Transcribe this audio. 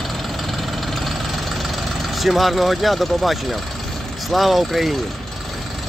Всім гарного дня, до побачення. Слава Україні!